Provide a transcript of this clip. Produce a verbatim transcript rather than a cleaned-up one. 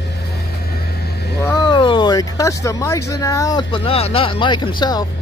Whoa, and Custom Mike's in the house, but not, not Mike himself.